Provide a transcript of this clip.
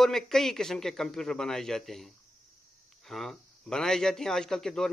में कई किस्म के कंप्यूटर बनाए जाते हैं। हाँ, बनाए जाते हैं आजकल के दौर।